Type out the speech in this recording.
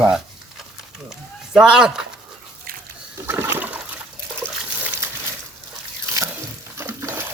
যাক।